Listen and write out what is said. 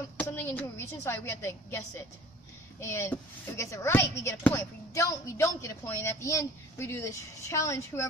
Something until we reach inside, we have to guess it. And if we guess it right, we get a point. If we don't, we don't get a point. And at the end, we do this challenge. Whoever